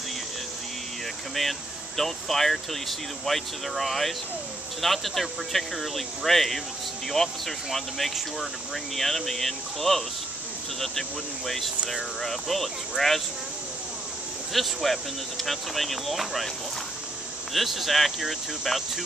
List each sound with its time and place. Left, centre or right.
1.3 s speech: centre
14.5 s speech: centre
17.6 s speech: centre